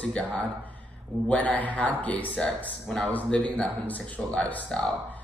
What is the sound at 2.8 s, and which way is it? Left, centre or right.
Speech, centre.